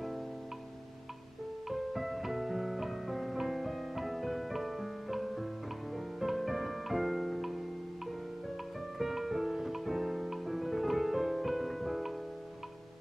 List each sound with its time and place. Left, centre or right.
1.7 s music: centre
8.9 s music: centre